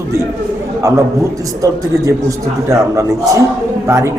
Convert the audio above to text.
আমরা বুথ স্তর থেকে যে প্রস্তুতিটা আমরা নিচ্ছি তারই।